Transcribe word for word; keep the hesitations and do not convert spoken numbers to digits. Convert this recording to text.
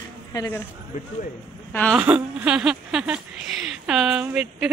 Hello करो। बिट्टू है। हाँ हाँ बिट्टू।